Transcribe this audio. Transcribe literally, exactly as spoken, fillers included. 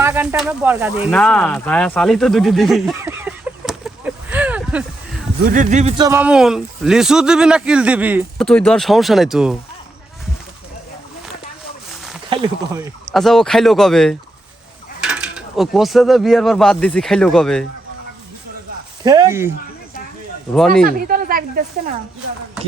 বাগানটা আমরা বর্গা দিয়ে না তাই সালি তো দুটি দিবি। দুটি দিবি তো মামুন, লিচু দিবি না কিল দিবি? তুই দর সমস্যা নাই তো। খাইলো কবে? আচ্ছা ও খাইলো কবে? ও করছে তো বিয়ের পর বাদ দিছি, খাইলো কবে? রনি। ভিতরে যাবি দিচ্ছে না।